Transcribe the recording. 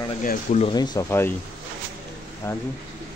لگے کولر نی صفائی۔ ہاں جی۔